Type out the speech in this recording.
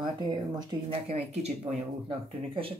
Hát most így nekem egy kicsit bonyolultnak tűnik. Esetleg.